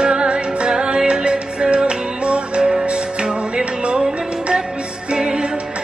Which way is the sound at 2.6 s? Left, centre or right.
Right.